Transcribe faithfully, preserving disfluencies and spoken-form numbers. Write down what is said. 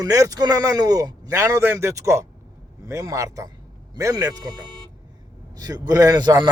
నేర్చుకున్నానా నువ్వు జ్ఞానోదయం తెచ్చుకో, మేము మారుతాం, మేము నేర్చుకుంటాం. సిగ్గులేని సన్న.